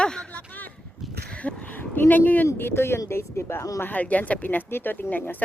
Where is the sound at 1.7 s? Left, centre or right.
Left.